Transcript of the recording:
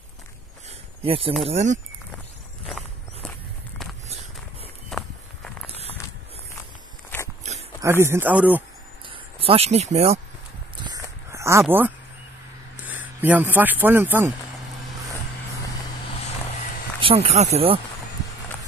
Jetzt sind wir drin. Also wir sind das Auto fast nicht mehr. Aber wir haben fast voll Empfang. Schon krass, oder?